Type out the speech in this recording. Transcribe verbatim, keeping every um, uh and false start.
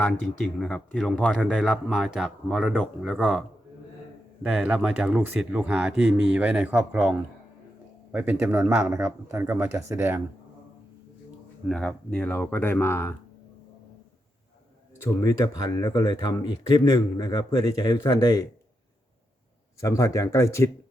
จริง ๆ นะครับ ที่หลวงพ่อท่านได้รับมาจากมรดก แล้วก็ได้รับมาจากลูกศิษย์ลูกหาที่มีไว้ในครอบครอง ไว้เป็นจำนวนมากนะครับ ท่านก็มาจัดแสดงนะครับ นี่เราก็ได้มา ชมพิพิธภัณฑ์แล้วก็เลยทำอีกคลิปหนึ่งนะครับ เพื่อที่จะให้ทุกท่านได้สัมผัสอย่างใกล้ชิด